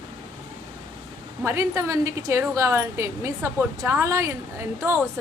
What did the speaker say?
మరింత మందికి చేరువ కావాలంటే మీ సపోర్ట్ చాలా ఎంతో అవసరం.